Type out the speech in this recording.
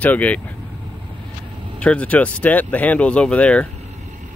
Tailgate. Turns into a step. The handle is over there.